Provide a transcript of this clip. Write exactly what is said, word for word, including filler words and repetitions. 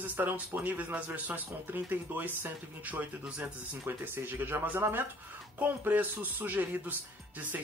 Estarão disponíveis nas versões com trinta e dois, cento e vinte e oito e duzentos e cinquenta e seis gigas de armazenamento, com preços sugeridos de